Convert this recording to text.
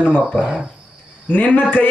ನಮ್ಮಪ್ಪ ನಿನ್ನ ಕೈ.